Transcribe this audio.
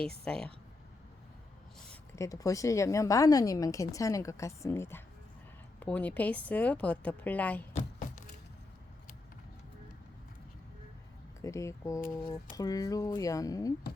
있어요. 그래도 보시려면 10,000원이면 괜찮은 것 같습니다. 보니페이스 버터플라이. 그리고 블루연.